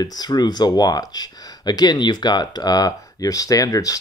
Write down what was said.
Through the watch. Again, you've got your standard